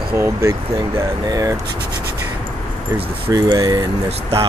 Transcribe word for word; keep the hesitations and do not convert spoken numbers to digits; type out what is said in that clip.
The whole big thing down there. There's the freeway, and there's thousands.